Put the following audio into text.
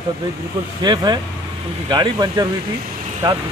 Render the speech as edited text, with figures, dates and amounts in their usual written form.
बिल्कुल सेफ है। उनकी गाड़ी पंचर हुई थी। साहब।